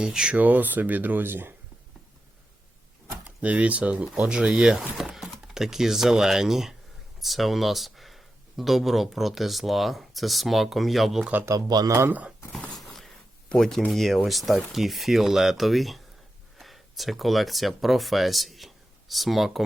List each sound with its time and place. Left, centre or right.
0.0 s speech: centre
0.3 s speech: right
3.2 s speech: right
4.1 s speech: centre
4.9 s a sound: centre
5.5 s speech: centre
12.0 s speech: right
12.7 s a sound: centre
13.6 s speech: centre